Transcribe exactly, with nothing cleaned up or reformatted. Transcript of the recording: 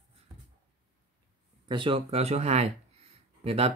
Câu số, câu số hai, người ta.